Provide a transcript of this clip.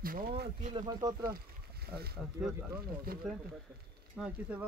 No, aquí le falta otra. Aquí al frente. No, aquí se va.